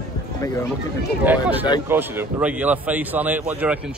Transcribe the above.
Make your own luck in football. Yeah, of course you do. A regular face on it. What do you reckon?